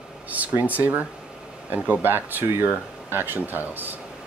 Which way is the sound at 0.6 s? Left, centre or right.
Right.